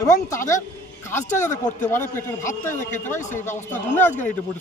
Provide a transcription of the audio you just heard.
এবং তাদের কাজটা যাতে করতে পারে, পেটের ভাতটা যাতে খেতে পারে, সেই ব্যবস্থার জন্য আজকের এই ডেপুটেশন।